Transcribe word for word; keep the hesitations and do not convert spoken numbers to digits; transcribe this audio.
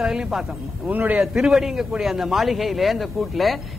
பார்த்தோம். உன்னுடைய திருவடிங்கக்கூடிய அந்த மாளிகையிலே, அந்த கூட்டுல.